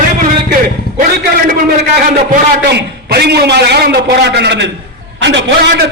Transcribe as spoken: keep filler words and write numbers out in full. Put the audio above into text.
விளைபொருள்களுக்கு கொடுக்க வேண்டும் என்பதற்காக அந்த போராட்டம் பதிமூணு மாத காலம் அந்த போராட்டம் நடந்தது. அந்த போராட்டத்தை.